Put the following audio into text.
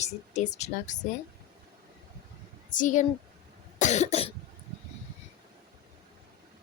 Test লাগছে। Chicken.